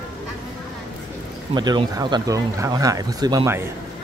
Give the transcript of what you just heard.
มาดูรองเท้ากันกลัวรองเท้าหายเพิ่งซื้อมาใหม่